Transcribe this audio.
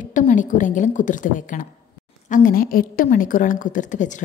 8 മണിക്കൂറെങ്കിലും കുതിർത്ത് വെക്കണം. അങ്ങനെ 8 മണിക്കൂറോളം കുതിർത്ത് വെച്ചിട്ടുള്ള